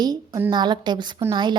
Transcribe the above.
ಒಂದು 4 table spoon oil.